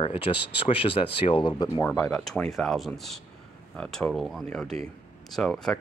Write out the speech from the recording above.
It just squishes that seal a little bit more by about 20 thousandths total on the OD. So